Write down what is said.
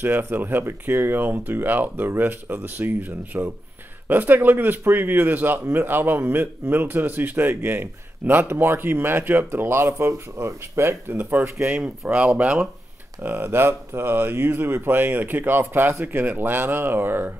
That'll help it carry on throughout the rest of the season. So let's take a look at this preview of this Alabama Middle Tennessee State game. Not the marquee matchup that a lot of folks expect in the first game for Alabama. Usually we're playing in a kickoff classic in Atlanta or